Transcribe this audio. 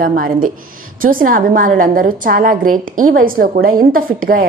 మారింది. చూసిన అభిమానులందరూ చాలా గ్రేట్, ఈ వయసులో కూడా ఇంత ఫిట్ గా.